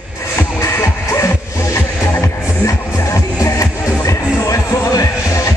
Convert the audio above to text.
Esto es suave.